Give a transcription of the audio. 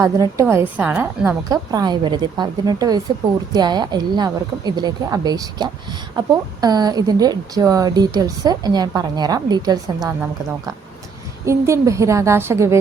18 വയസ്സാണ് നമുക്ക് പ്രായപരിധി. 18 വയസ്സ് പൂർത്തിയായ എല്ലാവർക്കും ഇതിലേക്ക് അപേക്ഷിക്കാം. അപ്പോൾ ഇതിന്റെ ഡീറ്റെയിൽസ് ഞാൻ പറഞ്ഞുതരാം. ഡീറ്റെയിൽസ് എന്താണെന്ന് നമുക്ക് നോക്കാം. ഇന്ത്യൻ ബഹിരാകാശ ഗവേഷണ